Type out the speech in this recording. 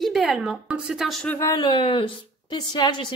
IB allemand. Donc c'est un cheval spécial, je sais